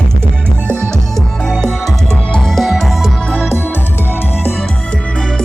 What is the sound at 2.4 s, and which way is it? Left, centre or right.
Music, centre.